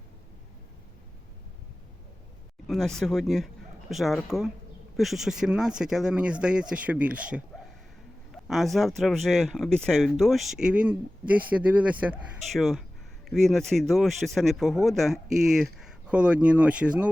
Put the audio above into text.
У нас сьогодні жарко. Пишуть, що 17, але мені здається, що більше. А завтра вже обіцяють дощ, і він десь я дивилася, що він оцей дощ, оця непогода і холодні ночі знову.